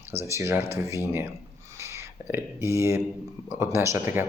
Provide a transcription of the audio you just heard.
За всі жертви війни. І одне ще таке.